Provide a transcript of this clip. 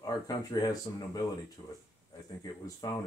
Our country has some nobility to it. I think it was founded.